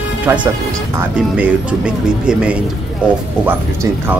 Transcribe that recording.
Tricycles are being made to make repayment of over 15,000.